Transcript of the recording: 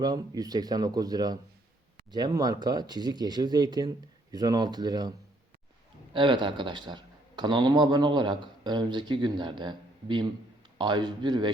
189 lira. Cem marka çizik yeşil zeytin 116 lira. Evet arkadaşlar, kanalıma abone olarak önümüzdeki günlerde BİM, A101 ve